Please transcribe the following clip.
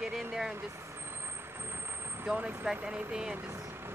Get in there and just don't expect anything and just